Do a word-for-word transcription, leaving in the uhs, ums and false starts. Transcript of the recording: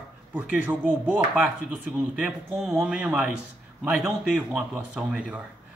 porque jogou boa parte do segundo tempo com um homem a mais, mas não teve uma atuação melhor.